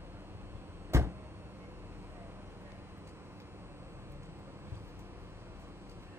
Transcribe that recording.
(no speech)